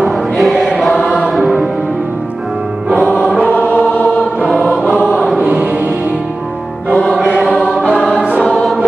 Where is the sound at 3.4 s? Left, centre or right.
Left.